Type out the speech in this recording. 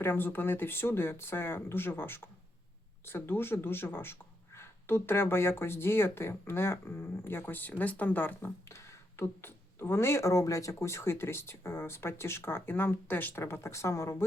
Прям зупинити всюди, це дуже важко. Це дуже-дуже важко. Тут треба якось діяти не, якось нестандартно. Тут вони роблять якусь хитрість з-під тишка, і нам теж треба так само робити.